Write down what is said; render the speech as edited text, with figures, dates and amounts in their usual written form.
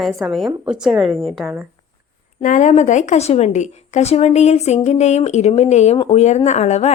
സമയം ഉച്ച കഴിഞ്ഞിട്ടാണ്. നാലാമതായി കശുവണ്ടി. കശുവണ്ടിയിൽ സിങ്കിൻ്റെയും ഇരുമ്പിൻ്റെയും ഉയർന്ന അളവ്